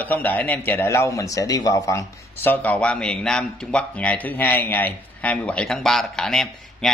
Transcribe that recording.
Không để anh em chờ đợi lâu, mình sẽ đi vào phần soi cầu ba miền Nam Trung Quốc ngày thứ hai, ngày 27 tháng 3 tất cả anh em. Ngày.